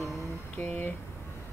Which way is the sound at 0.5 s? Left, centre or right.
Left.